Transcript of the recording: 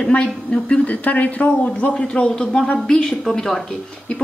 Має півтора-літрову, двохлітрову, то можна більше помідорки. І